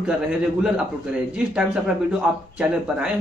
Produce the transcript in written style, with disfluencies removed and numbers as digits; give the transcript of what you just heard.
कर रहे हैं, रेगुलर अपलोड कर रहे हैं। जिस टाइम से अपना वीडियो आप चैनल बनाए।